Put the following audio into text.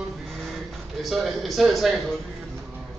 Ese descenso.